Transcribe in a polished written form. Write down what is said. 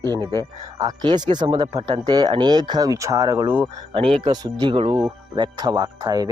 ಏನಿದೆ, ಆ ಕೇಸ್ಗೆ ಸಂಬಂಧಪಟ್ಟಂತೆ ಅನೇಕ ವಿಚಾರಗಳು, ಅನೇಕ ಸುದ್ದಿಗಳು ವ್ಯಕ್ತವಾಗ್ತಾ ಇವೆ.